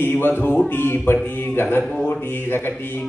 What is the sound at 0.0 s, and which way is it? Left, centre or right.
A man's voice, left.